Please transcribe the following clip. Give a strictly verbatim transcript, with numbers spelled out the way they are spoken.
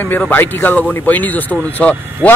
मेरो भाइ टिका लगाउने बहिनी जस्तो हुनुहुन्छ। उहाँ।